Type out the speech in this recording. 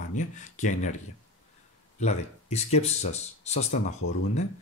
Και ενέργεια. Δηλαδή, οι σκέψεις σας σας στεναχωρούνε.